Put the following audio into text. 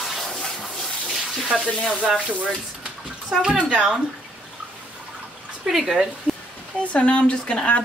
To cut the nails afterwards. So I wet them down. It's pretty good. Okay, so now I'm just going to add